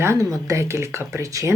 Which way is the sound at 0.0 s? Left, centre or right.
Right.